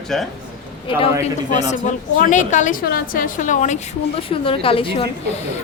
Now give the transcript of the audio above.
চায়। এটাও কিন্তু পসিবল। অনেক কালেকশন আছে আসলে, অনেক সুন্দর সুন্দর কালেকশন।